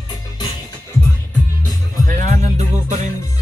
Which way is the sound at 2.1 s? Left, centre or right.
Right.